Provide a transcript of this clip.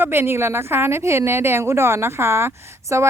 ก็เป็นอีกแล้วนะคะ ในเพจแหนแดงอุดรนะคะสวัส